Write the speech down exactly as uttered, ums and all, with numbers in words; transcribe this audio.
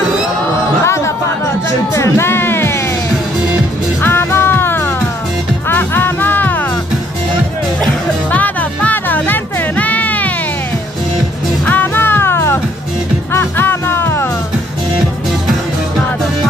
Motherfucker gentleman. I'm a, I, I'm a motherfucker gentleman. I'm a, I, I'm a motherfucker.